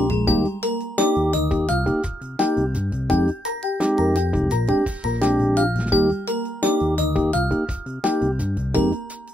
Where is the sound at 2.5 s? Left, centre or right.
Right.